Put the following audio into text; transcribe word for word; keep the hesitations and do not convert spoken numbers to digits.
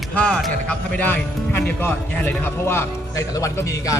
ถ้าเนี่ยนะครับถ้าไม่ได้ท่านเนี่ยก็แย่เลยนะครับ เพราะว่าในแต่ละวันก็มีการ